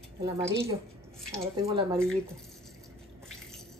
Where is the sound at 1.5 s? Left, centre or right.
Centre.